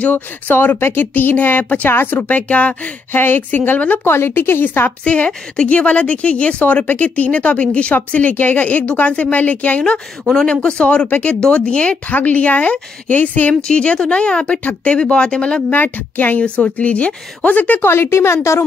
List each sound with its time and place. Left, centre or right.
0.0 s speech: left
1.9 s speech: left
5.0 s speech: left
13.7 s speech: centre
14.6 s speech: left
15.0 s speech: centre
15.7 s speech: left
16.4 s speech: left
17.8 s speech: left